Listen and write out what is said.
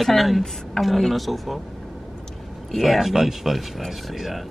Tens. I'm weak. So far? Yeah. Facts, facts, facts, facts. See that.